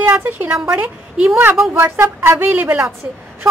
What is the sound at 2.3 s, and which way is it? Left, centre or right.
Speech, right.